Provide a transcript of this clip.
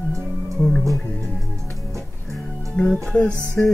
ほろりと泣かせ。